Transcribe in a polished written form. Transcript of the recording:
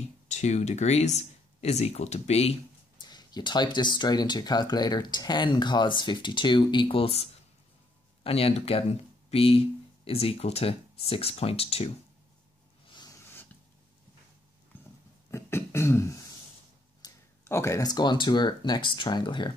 2 degrees is equal to B. You type this straight into your calculator, 10 cos 52 equals, and you end up getting B is equal to 6.2. Okay, let's go on to our next triangle here.